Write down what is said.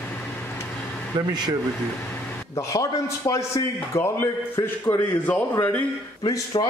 Let me share with you. The hot and spicy garlic fish curry is all ready. Please try.